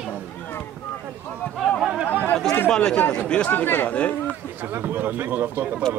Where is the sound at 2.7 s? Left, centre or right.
Centre.